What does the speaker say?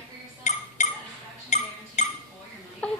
For yourself. Satisfaction guaranteed or your money back.